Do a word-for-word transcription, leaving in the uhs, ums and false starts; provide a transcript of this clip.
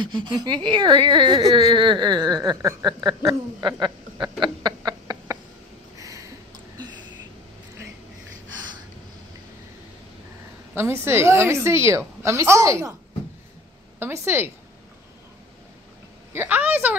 Here, here, here. Let me see. Let me see you. Let me see. Oh, no. Let me see. Your eyes are.